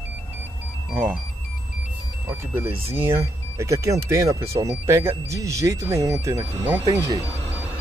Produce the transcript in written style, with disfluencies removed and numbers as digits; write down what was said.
Ó. Ó que belezinha. É que aqui a antena, pessoal, não pega de jeito nenhum antena aqui. Não tem jeito.